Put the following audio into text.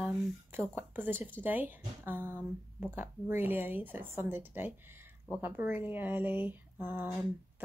Feel quite positive today. Woke up really early, so it's Sunday today. Woke up really early.